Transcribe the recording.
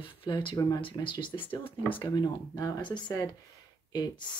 Flirty romantic messages. There's still things going on. Now, as I said, it's